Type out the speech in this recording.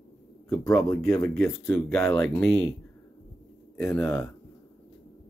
Could probably give a gift to a guy like me in a